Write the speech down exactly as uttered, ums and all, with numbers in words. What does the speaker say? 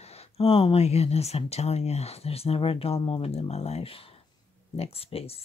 Oh my goodness, I'm telling you, there's never a dull moment in my life. Next space.